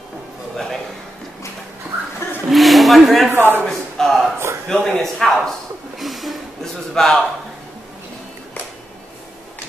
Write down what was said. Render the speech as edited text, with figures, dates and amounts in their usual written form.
For a living. When my grandfather was building his house, this was about